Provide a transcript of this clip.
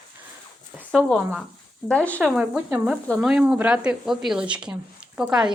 Солома. Далі в майбутньому ми плануємо брати опілочки. Поки